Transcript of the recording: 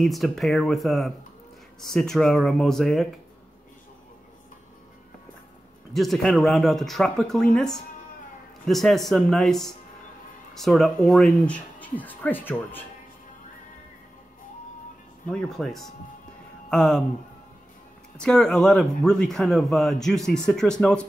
Needs to pair with a Citra or a Mosaic, just to kind of round out the tropicaliness. This has some nice sort of orange. Jesus Christ, George. Know your place. It's got a lot of really kind of juicy citrus notes.